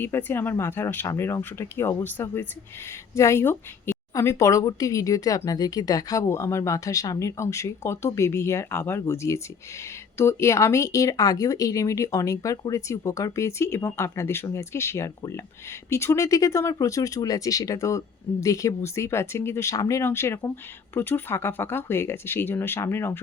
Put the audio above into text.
পাচ্ছেন আমার মাথার সামনের অংশটা কী অবস্থা হয়েছে। যাই হোক, আমি পরবর্তী ভিডিওতে আপনাদেরকে দেখাবো আমার মাথার সামনের অংশে কত বেবি হেয়ার আবার গজিয়েছে। তো আমি এর আগেও এই রেমেডি অনেকবার করেছি, উপকার পেয়েছি এবং আপনাদের সঙ্গে আজকে শেয়ার করলাম। পিছনের দিকে তো আমার প্রচুর চুল আছে, সেটা তো দেখে বুঝতেই পারছেন, কিন্তু সামনের অংশে এরকম প্রচুর ফাঁকা ফাঁকা হয়ে গেছে, সেই জন্য সামনের অংশ।